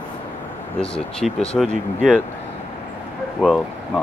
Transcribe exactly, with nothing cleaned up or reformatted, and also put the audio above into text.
This is the cheapest hood you can get. Well, not.